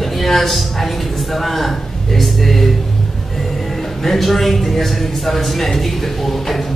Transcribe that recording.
Tenías alguien que te estaba mentoring, tenías alguien que estaba encima de ti que te